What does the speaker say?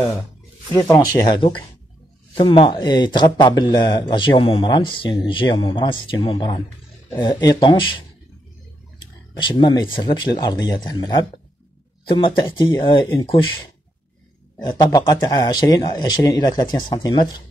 في les tranchées هذوك، ثم يتغطى ب la géomembrane. C'est une géomembrane، c'est une membrane étanche باش الماء ما يتسربش للارضيه تاع الملعب. ثم تأتي une couche، طبقه تاع 20 إلى 30 سنتيمتر.